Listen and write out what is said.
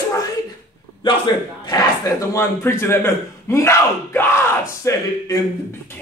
Right? Y'all said, Pastor, the one preaching that message. No, God said it in the beginning.